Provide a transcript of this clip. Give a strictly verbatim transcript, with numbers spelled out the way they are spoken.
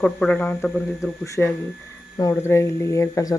ಕೊಟ್ಬಿಡೋಣ ಅಂತ ಬಂದಿದ್ದರು ಖುಷಿಯಾಗಿ. ನೋಡಿದ್ರೆ ಇಲ್ಲಿ ಏನು ಕೆಲಸ.